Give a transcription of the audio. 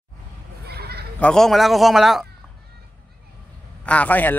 เขาโค้งมาแล้วเขาโค้งมาแล้ว เขาเห็น